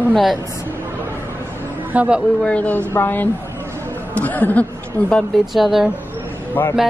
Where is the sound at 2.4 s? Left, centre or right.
Centre.